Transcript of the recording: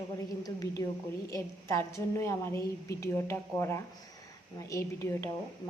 করে কিন্তু ভিডিও করি, তার জন্যই আমার এই ভিডিওটা করা, এই ভিডিওটাও।